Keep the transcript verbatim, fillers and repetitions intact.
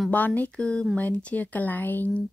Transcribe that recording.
តំបន់នេះគឺមិនមែនជាកន្លែង។